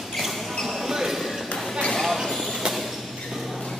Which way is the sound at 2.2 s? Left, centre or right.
Centre.